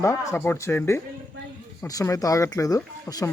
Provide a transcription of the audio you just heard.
Support చేయండి. వర్షం అయితే ఆగట్లేదు. వర్షం.